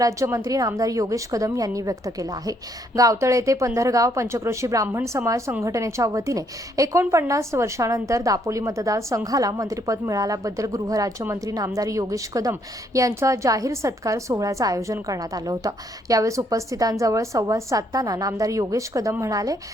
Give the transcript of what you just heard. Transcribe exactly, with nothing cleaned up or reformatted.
राज्यमंत्री नामदार योगेश कदम यांनी व्यक्त केला आहे. गावतळे येथे पंधरगाव पंचक्रोशी ब्राह्मण समाज संघटनेच्या वतीने एकोणपन्नास वर्षानंतर दापोली मतदारसंघाला मंत्रिपद मिळाल्याबद्दल गृहराज्यमंत्री नामदार योगेश कदम यांचा जाहीर सत्कार सोहळ्याचं आयोजन करण्यात आलं होतं. यावेळेस उपस्थितांजवळ संवाद साधताना नामदार योगेश कदम म्हणाले.